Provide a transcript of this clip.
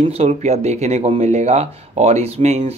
300 रुपया देखने को मिलेगा। और इसमें।